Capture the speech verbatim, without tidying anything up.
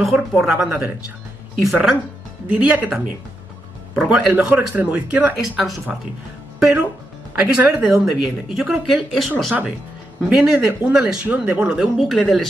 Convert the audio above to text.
Mejor por la banda derecha. Y Ferran diría que también. Por lo cual, el mejor extremo de izquierda es Ansu Fati. Pero hay que saber de dónde viene. Y yo creo que él eso lo sabe. Viene de una lesión, de, bueno, de un bucle de lesión.